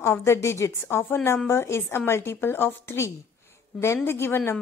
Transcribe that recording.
Of the digits of a number is a multiple of 3, then the given number.